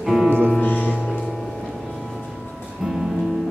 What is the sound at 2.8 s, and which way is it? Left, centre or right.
Music, centre.